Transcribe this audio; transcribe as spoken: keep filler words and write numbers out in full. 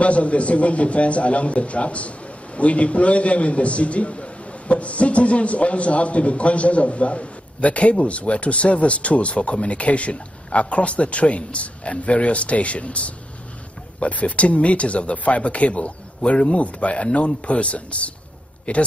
Of the civil defense along the tracks. We deploy them in the city, but citizens also have to be conscious of that. The cables were to serve as tools for communication across the trains and various stations. But fifteen meters of the fiber cable were removed by unknown persons. It has